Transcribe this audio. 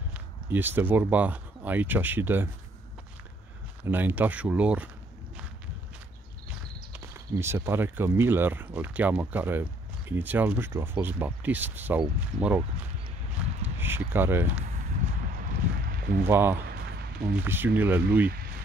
Este vorba aici și de înaintașul lor, mi se pare că Miller îl cheamă, care inițial, nu știu, a fost baptist sau, mă rog, și care cumva în viziunile lui.